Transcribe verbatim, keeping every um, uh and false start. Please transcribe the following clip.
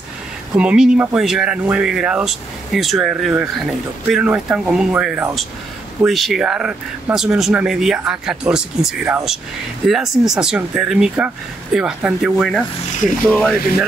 Como mínima pueden llegar a nueve grados en Ciudad de Río de Janeiro, pero no es tan común nueve grados. Puede llegar más o menos una media a catorce, quince grados. La sensación térmica es bastante buena, pero todo va a depender.